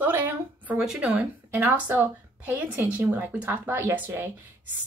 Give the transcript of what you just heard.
Slow down for what you're doing, and also pay attention, like we talked about yesterday.